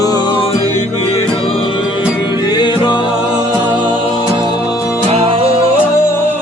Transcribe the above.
울리라.